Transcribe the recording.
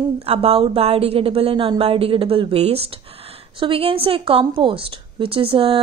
About biodegradable and unbiodegradable waste. So we can say compost, which is a